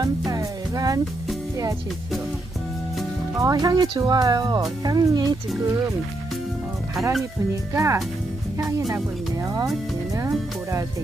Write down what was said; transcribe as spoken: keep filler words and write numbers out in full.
빨간 씨앗이죠. 어, 향이 좋아요. 향이 지금 어, 바람이 부니까 향이 나고 있네요. 얘는 보라색.